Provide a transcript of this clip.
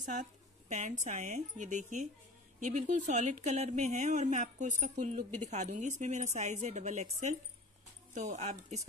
साथ पैंट्स आए हैं। ये देखिए, ये बिल्कुल सॉलिड कलर में है और मैं आपको इसका फुल लुक भी दिखा दूंगी। इसमें मेरा साइज है XXL, तो आप इसका।